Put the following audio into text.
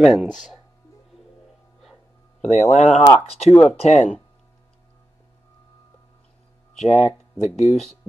Givens for the Atlanta Hawks, 2 of 10. Jack the Goose